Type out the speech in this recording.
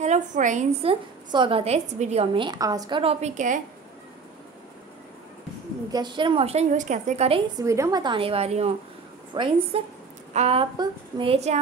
Hello friends, स्वागत है इस वीडियो में। आज का टॉपिक है gesture motion use कैसे करें, इस वीडियो में बताने वाली हूँ। फ्रेंड्स, आप मेरे चैनल।